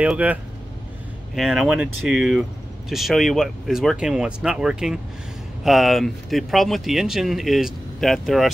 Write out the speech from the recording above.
Tioga, and I wanted to just show you what is working and what's not working. The problem with the engine is that there are